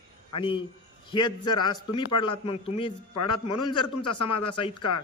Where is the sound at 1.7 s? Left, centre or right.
Left.